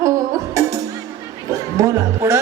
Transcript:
हो. बोला पुढं.